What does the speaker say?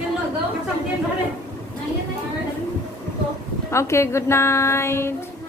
Okay, good night.